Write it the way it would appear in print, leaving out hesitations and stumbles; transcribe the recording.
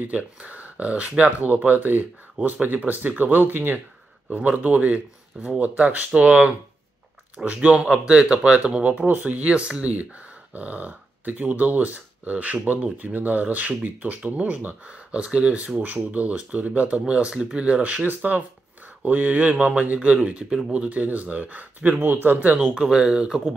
Видите, шмякнуло по этой, господи, прости, Ковылкине в Мордовии. Вот, так что ждем апдейта по этому вопросу. Если таки удалось шибануть, именно расшибить то, что нужно, а скорее всего, что удалось, то, ребята, мы ослепили рашистов. Ой-ой-ой, мама, не горюй. Теперь будут, я не знаю, теперь будут антенну УКВ, как у